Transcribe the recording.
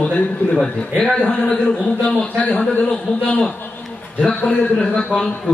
Tuli pajje. Ek adi hon jonmo dilo omuk jonmo, se adi hon jonmo dilo omuk jonmo. Jotokkon ide tule sotokkon.